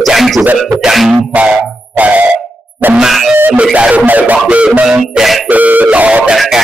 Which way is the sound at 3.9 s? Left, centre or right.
Right.